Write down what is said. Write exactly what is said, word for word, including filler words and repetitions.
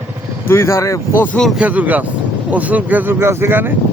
দুই ধারে প্রচুর খেজুর গাছ, প্রচুর খেজুর গাছ এখানে।